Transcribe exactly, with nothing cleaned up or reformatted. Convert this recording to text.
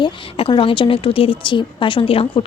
এখন রঙের জন্য একটু দিয়ে দিচ্ছি বাসন্তী রং, ফুড।